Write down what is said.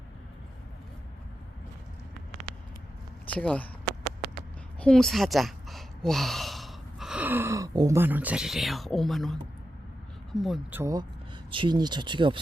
제가 홍사자, 와, 5만원짜리래요. 5만원. 한번 저 주인이 저쪽에 없.